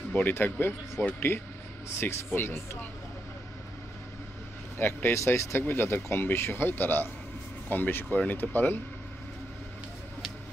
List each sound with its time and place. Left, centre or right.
0.3 s speech: left
4.7 s speech: left
5.7 s speech: left